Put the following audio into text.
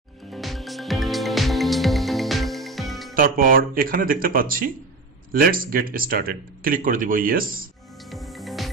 তারপর এখানে দেখতে পাচ্ছি let's get started, click করে দিব ইয়েস।